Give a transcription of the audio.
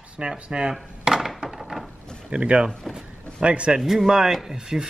Snap, snap. Good to go. Like I said, you might, if you